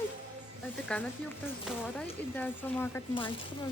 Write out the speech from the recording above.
Така напівпрозора, іде з двома карманчиками.